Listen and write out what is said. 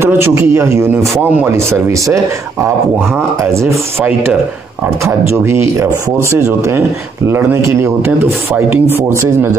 चूंकि यह यूनिफॉर्म वाली सर्विस है, आप वहां as a fighter, अर्थात जो भी फोर्सेज होते हैं लड़ने के लिए होते हैं, तो फाइटिंग फोर्सेज में।